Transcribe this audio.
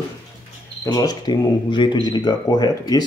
É lógico que tem um jeito de ligar correto.